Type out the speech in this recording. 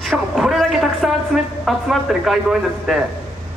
しかもこれだけたくさん集まってる街頭演説って。